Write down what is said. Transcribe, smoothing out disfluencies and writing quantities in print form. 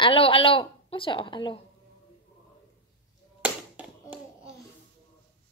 Alo, alo. Ôi trời ơi, alo.